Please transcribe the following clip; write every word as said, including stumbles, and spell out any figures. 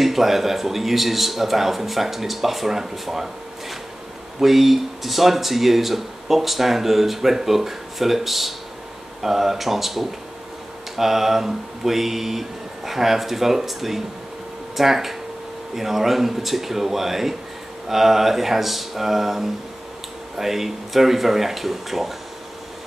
Player, therefore, that uses a valve, in fact, in its buffer amplifier. We decided to use a bog standard Red Book Philips uh, transport. Um, we have developed the D A C in our own particular way. Uh, it has um, a very, very accurate clock.